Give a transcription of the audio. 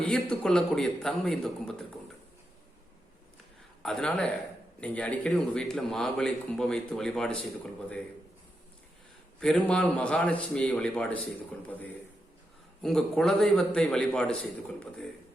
ஈர்த்து கொள்ளக்கூடிய தன்மை இந்த கும்பத்திற்கு உண்டு. அதனால நீங்க அடிக்கடி உங்க வீட்டில் மாவிலை கும்பம் வைத்து வழிபாடு செய்து கொள்வது, பெருமாள் மகாலட்சுமியை வழிபாடு செய்து கொள்வது, உங்க குலதெய்வத்தை வழிபாடு செய்து கொள்வது.